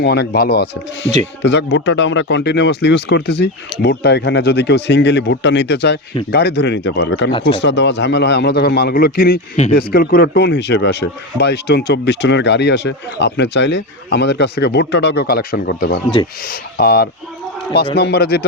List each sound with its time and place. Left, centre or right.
0.0 s speech: left